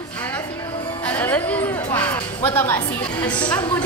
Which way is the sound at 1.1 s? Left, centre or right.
Centre.